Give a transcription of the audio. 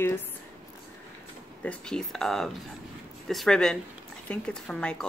Use this piece of this ribbon. I think it's from Michael.